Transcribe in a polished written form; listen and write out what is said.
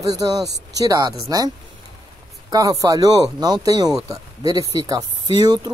Tiradas, né? O carro falhou, não tem outra. Verifica filtro.